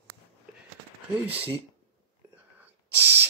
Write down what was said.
Réussi.